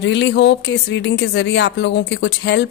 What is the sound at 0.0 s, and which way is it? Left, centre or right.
Speech, left.